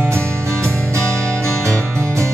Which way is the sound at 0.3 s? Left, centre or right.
Right.